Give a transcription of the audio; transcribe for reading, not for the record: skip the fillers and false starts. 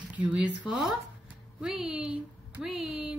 Q is for queen, queen.